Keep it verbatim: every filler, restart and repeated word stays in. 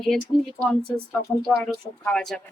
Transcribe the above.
Health নিয়ে conscious, তখন তো আরও সব খাওয়া যাবে।